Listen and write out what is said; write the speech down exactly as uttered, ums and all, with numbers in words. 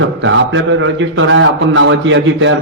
शकता. आपल्याकडे रजिस्टर आहे, आपण नावाची यादी तयार.